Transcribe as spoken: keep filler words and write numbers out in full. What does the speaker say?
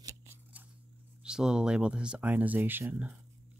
Just a little label, this is ionization.